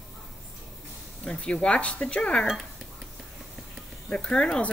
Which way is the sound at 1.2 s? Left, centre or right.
Centre.